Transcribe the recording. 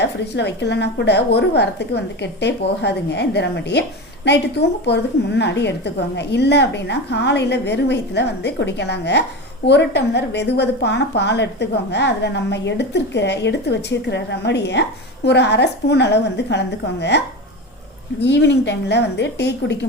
ஃப்ரிட்ஜில் வைக்கலன்னா கூட ஒரு வாரத்துக்கு வந்து கெட்டே போகாதுங்க இந்த ரெமடி. நைட்டு தூங்க போகிறதுக்கு முன்னாடி எடுத்துக்கோங்க. இல்லை அப்படின்னா காலையில் வெறும் வயிற்றுல வந்து குடிக்கலாங்க. ஒரு டம்ளர் வெது வெதுப்பான பால் எடுத்துக்கோங்க. அதில் நம்ம எடுத்து வச்சிருக்கிற ரெமடியை ஒரு அரை ஸ்பூன் அளவு வந்து கலந்துக்கோங்க. ஈவினிங் டைமில் வந்து டீ குடிக்கும்.